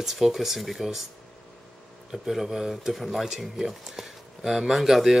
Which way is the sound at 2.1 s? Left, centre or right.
Centre.